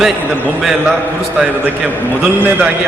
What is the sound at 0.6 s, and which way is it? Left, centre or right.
Speech, centre.